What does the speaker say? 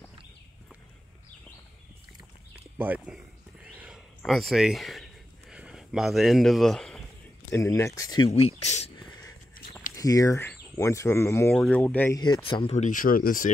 But I'd say by the end of in the next 2 weeks here, once the Memorial Day hits, I'm pretty sure this